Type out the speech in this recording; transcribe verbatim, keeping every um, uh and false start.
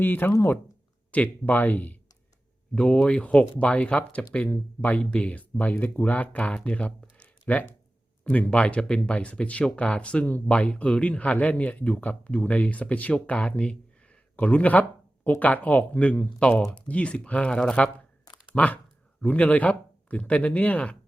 มีทั้งหมด เจ็ด ใบ โดย หก ใบครับจะเป็นใบ base ใบ regular card เนี่ยครับ และ หนึ่ง ใบจะเป็นใบ Special Card ซึ่งใบเออร์ลิงฮาแลนด์เนี่ยอยู่กับอยู่ใน Special Card นี้ ก็ลุ้นกันครับ โอกาสออก หนึ่ง ต่อ ยี่สิบห้า แล้วนะครับ มาลุ้นกันเลยครับ ตื่นเต้นนะเนี่ย